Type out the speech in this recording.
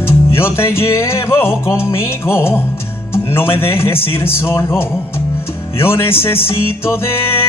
Yo te llevo conmigo, no me dejes ir solo. Yo necesito de